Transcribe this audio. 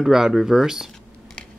Rod reverse.